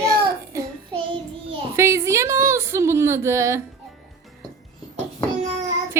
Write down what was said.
Olsun Feyziye. Feyziye mi olsun bunun adı? İkisinin adı.